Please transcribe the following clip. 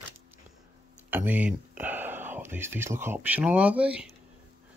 I mean, what these look optional, are they?